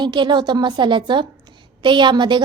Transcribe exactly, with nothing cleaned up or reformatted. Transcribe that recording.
केलं होतं मसाल्याचं ते यामध्ये.